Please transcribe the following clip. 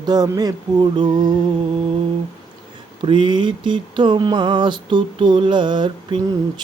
ప్రీతితో మా స్తుతులర్పించెదము.